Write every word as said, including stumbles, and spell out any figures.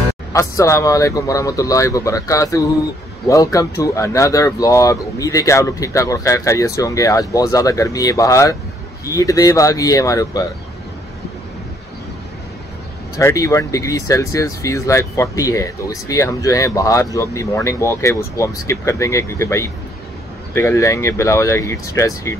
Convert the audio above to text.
अस्सलाम वालेकुम वरहमतुल्लाहि वबरकातुहू। Welcome to another vlog. उम्मीद है कि आप लोग ठीक ठाक और खैर खैरियत से होंगे। आज बहुत ज़्यादा गर्मी है बाहर, हीट वेव आ गई है हमारे ऊपर। Thirty one degree Celsius feels like forty है, तो इसलिए हम जो है बाहर जो अपनी मॉर्निंग वॉक है उसको हम स्किप कर देंगे, क्योंकि भाई पिघल जाएंगे बिला वजह, heat stress, heat.